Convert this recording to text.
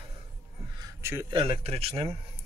Czy elektrycznym.